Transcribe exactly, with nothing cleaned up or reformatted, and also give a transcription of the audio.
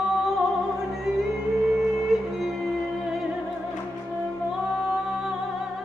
In my